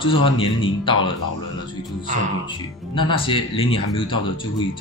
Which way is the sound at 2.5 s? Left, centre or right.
Centre.